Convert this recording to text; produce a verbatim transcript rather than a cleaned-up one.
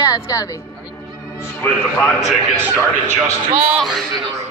Yeah, it's gotta be. Split the pot tickets start at just two Well, dollars.